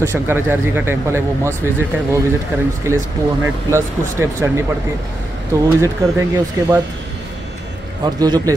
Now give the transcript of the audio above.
तो शंकराचार्य जी का टेम्पल है, वो मस्ट विजिट है, वो विजिट करेंगे। उसके लिए 200 प्लस कुछ स्टेप्स चढ़नी पड़ती है, तो वो विजिट कर देंगे। उसके बाद और जो जो प्लेस।